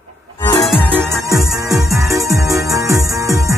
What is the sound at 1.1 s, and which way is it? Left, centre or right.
Music, centre.